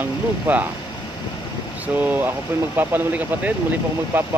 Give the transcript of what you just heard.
Lupa. So ako po ay magpapaalam muli, kapatid. Muli po ako magpapa